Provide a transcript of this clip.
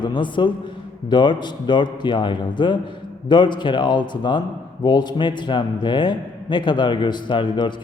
Nasıl? 4, 4 diye ayrıldı. 4 kere 6'dan voltmetremde ne kadar gösterdi 4?